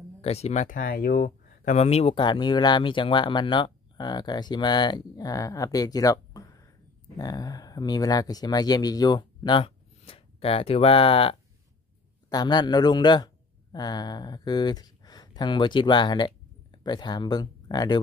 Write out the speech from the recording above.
ກໍຊິມາຖ່າຍຢູ່ ຄັນວ່າມີโอกาส ມີເວລາ ມີຈັງຫວະມັນເນາະ ກໍຊິມາອັບເດດຢູ່ດອກ ມີເວລາກໍຊິມາຢ້ຽມອີກຢູ່ເນາະ. ກໍຖືວ່າຕາມນັ້ນເນາະລຸງເດີ ຄືທາງບໍ່ຈິດວ່າຫັ້ນແຫຼະ ໄປຖາມເບິ່ງ ຫຼື